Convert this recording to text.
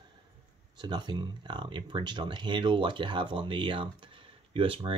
So nothing imprinted on the handle like you have on the US Marine.